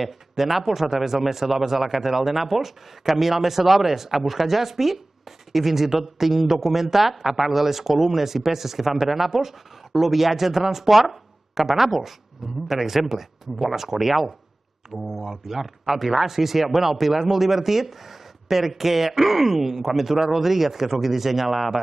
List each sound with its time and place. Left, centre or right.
0.0 s speech: centre
15.2 s speech: centre